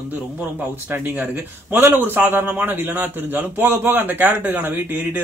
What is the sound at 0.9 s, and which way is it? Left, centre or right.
A man's voice, right.